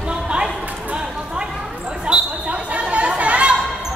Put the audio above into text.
落底，落底，舉手，舉手，舉手。